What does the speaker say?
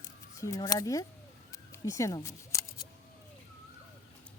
শিলনোড়া দিয়ে পিষে নেব।